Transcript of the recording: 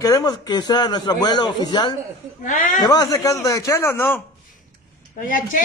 Queremos que sea nuestro abuelo oficial. ¿Le vas a hacer caso a doña Chela o no? Doña Chela.